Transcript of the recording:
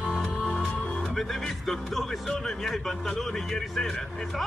Avete visto dove sono i miei pantaloni ieri sera?